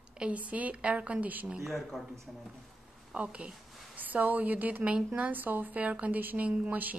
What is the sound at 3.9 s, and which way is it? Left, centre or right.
Speech, right.